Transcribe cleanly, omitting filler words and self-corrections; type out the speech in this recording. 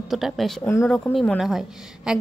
বেশ অন্যরকমই মনে হয়।